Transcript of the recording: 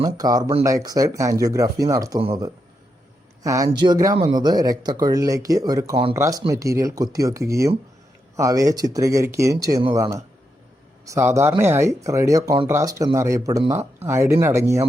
Carbon dioxide angiography നടത്തുന്നത്. Angiogram എന്നത് രക്തക്കുഴലിലേക്ക് ഒരു കോൺട്രാസ്റ്റ് മെറ്റീരിയൽ കുത്തിവെക്കുകയും അവയെ ചിത്രീകരിക്കുകയും ചെയ്യുന്നതാണ്. സാധാരണയായി റേഡിയോ കോൺട്രാസ്റ്റ് എന്നറിയപ്പെടുന്ന അയഡിൻ അടങ്ങിയ